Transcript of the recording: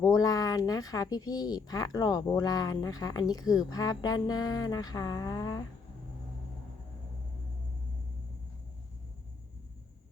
โบราณนะคะพี่ๆพระหล่อโบราณนะคะ อันนี้คือภาพด้านหน้านะคะ